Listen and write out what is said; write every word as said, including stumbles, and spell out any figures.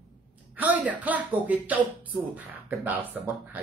ហើយអ្នកខ្លះក៏គេចោទសួរថាកណ្ដាលសមុទ្រ។